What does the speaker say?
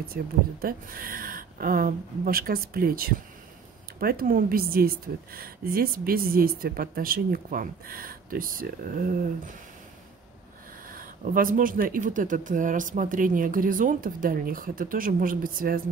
Будет, да? Башка с плеч. Поэтому он бездействует. Здесь бездействие по отношению к вам. То есть, возможно, и вот это рассмотрение горизонтов дальних, это тоже может быть связано.